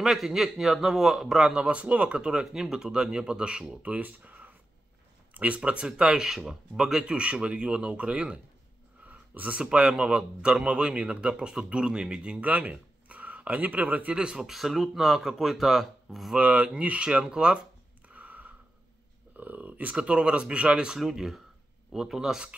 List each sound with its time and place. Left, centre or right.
0.0 s speech: centre
1.6 s a man's voice: right
3.8 s speech: right
5.3 s a sound: right
5.6 s a man's voice: centre
9.0 s a sound: right
9.6 s a man's voice: centre
14.1 s speech: centre
14.4 s speech: centre
16.3 s a man's voice: right
18.0 s a sound: right
19.3 s speech: right
20.0 s a man's voice: right